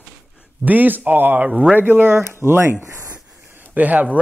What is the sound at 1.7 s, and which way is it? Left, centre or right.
Speech, right.